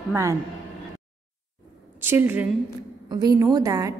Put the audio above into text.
Man. Children, we know that